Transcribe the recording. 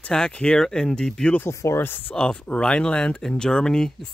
Tag here in the beautiful forests of Rhineland in Germany.